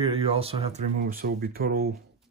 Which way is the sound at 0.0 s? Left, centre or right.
Right.